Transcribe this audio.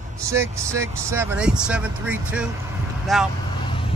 667-8732. Now,